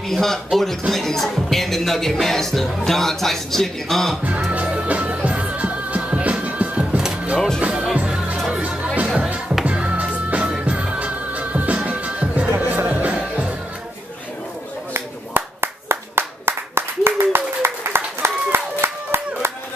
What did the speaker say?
Hunt or the Clintons and the Nugget Master, Don Tyson Chicken, Oh, shit.